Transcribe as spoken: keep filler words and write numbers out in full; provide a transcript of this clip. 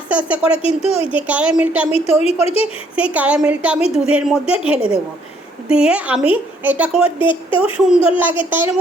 আস্তে আস্তে করে কিন্তু ওই যে ক্যারামেলটা আমি তৈরি করেছি, সেই ক্যারামেলটা আমি দুধের মধ্যে ঢেলে দেবো। দিয়ে আমি এটা করে দেখতেও সুন্দর লাগে, তাই না?